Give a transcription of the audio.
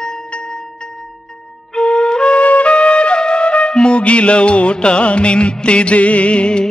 ಮುಗಿಲ ಓಟ ನಿಂತಿದೆ.